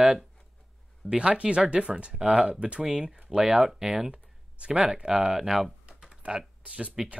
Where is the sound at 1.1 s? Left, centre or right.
Right; by 4.0 s centre.